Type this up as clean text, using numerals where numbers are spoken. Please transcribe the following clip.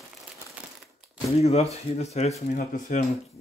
Wie gesagt, jedes Teil von mir hat bisher einen